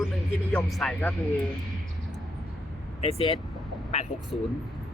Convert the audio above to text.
รุ่นหนึ่งที่นิยมใส่ก็คือ ACS 860